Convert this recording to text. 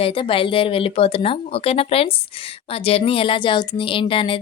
అయితే బయలుదేరి వెళ్ళిపోతున్నాం. ఓకేనా ఫ్రెండ్స్, మా జర్నీ ఎలా సాగుతుంది ఏంటి అనేది.